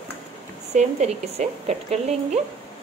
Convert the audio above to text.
Same तरीके से cut कर लेंगे।